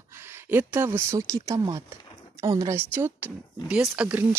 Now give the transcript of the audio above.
Это высокий томат. Он растет без ограничений.